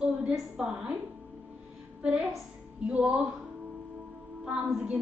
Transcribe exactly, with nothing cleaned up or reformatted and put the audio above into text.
Over the spine. Press your palms against.